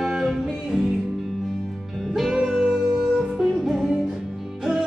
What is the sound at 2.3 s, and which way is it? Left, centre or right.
Music, centre.